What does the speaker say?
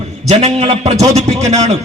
ജനങ്ങളെ പ്രചോദിപ്പിക്കലാണ്.